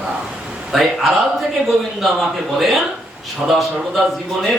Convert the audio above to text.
তাই আড়াল থেকে গোবিন্দ আমাকে বলেন, সদা সর্বদা জীবনের।